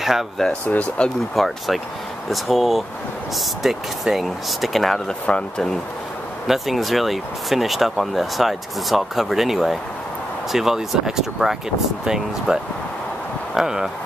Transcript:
Have that, so there's ugly parts like this whole stick thing sticking out of the front, and nothing's really finished up on the sides because it's all covered anyway. So you have all these extra brackets and things, but I don't know.